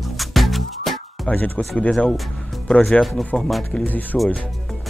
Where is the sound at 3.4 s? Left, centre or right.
Centre.